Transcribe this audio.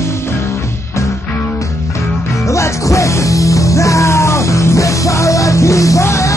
Let's quit now before I keep.